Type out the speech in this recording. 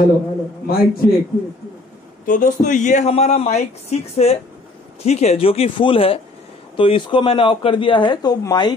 Hello mic check. तो दोस्तों ये हमारा माइक 6 है, ठीक है, जो कि फुल है, तो इसको मैंने ऑफ कर दिया है। तो माइक।